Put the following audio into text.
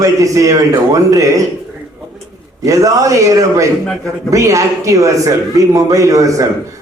பயிற்சி செய்ய வேண்டும். ஒன்று, ஏதாவது aerobic, be active yourself, be mobile yourself.